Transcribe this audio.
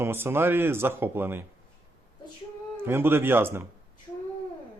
Сценарії захоплений. Почему? Він буде в'язнем. Чому?